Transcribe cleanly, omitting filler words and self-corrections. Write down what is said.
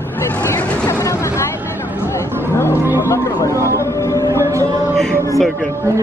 So good.